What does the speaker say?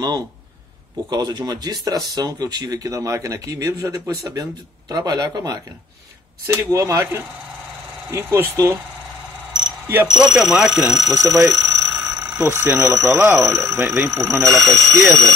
Mão, por causa de uma distração que eu tive aqui na máquina aqui, mesmo já depois sabendo de trabalhar com a máquina. Você ligou a máquina, encostou, e a própria máquina, você vai torcendo ela para lá, olha, vem empurrando ela para a esquerda.